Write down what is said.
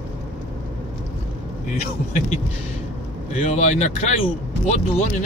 I na kraju odu oni.